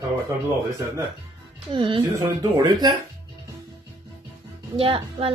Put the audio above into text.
Tar karbonader isteden, jeg. Synes det så litt dårlig ut, jeg. Ja.